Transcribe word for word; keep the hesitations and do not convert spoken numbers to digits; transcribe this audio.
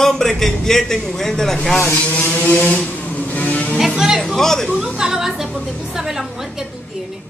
Hombre que invierte en mujer de la calle. Eso eres tú. Jode. Tú nunca lo vas a hacer porque tú sabes la mujer que tú tienes.